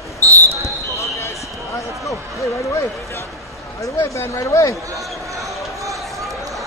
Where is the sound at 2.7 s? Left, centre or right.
Left.